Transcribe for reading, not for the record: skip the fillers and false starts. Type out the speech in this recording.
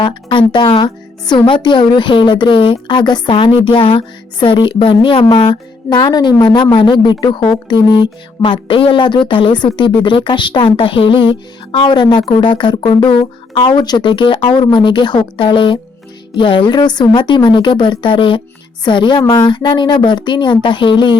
ಅಂತ ಸುಮತಿ ಅವರು ಹೇಳಿದ್ರೆ, ಆಗ ಸಾನ್ನಿಧ್ಯ, ಸರಿ ಬನ್ನಿ ಅಮ್ಮ, ನಾನು ನಿಮ್ಮನ್ನ ಮನೆಗೆ ಬಿಟ್ಟು ಹೋಗ್ತೀನಿ, ಮತ್ತೆ ಎಲ್ಲಾದ್ರೂ ತಲೆ ಸುತ್ತಿ ಬಿದ್ರೆ ಕಷ್ಟ ಅಂತ ಹೇಳಿ ಅವರನ್ನ ಕೂಡ ಕರ್ಕೊಂಡು ಅವ್ರ ಜೊತೆಗೆ ಅವ್ರ ಮನೆಗೆ ಹೋಗ್ತಾಳೆ. ಎಲ್ರೂ ಸುಮತಿ ಮನೆಗೆ ಬರ್ತಾರೆ. ಸರಿ ಅಮ್ಮ, ನಾನಿನ್ನ ಬರ್ತೀನಿ ಅಂತ ಹೇಳಿ.